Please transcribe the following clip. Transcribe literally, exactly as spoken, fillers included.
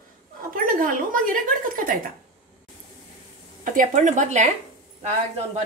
पण्ण घालून मागीर गड खतखतायता. आतां ह्या पण्ण भरलें लायक जावन.